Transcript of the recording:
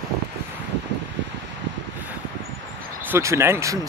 Such an entrance.